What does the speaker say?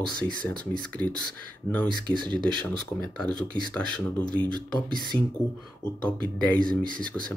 Aos 600 mil inscritos. Não esqueça de deixar nos comentários o que está achando do vídeo. Top 5 ou top 10 MCs que você